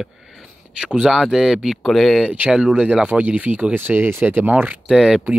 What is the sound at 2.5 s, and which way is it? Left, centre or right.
Speech, centre.